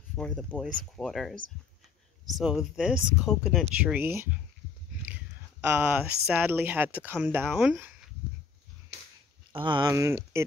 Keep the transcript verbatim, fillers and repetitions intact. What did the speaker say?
for the boys' quarters. So this coconut tree uh, sadly had to come down. Um, it